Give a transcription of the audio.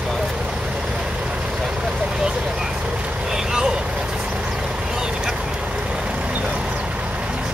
较好，较好是较贵。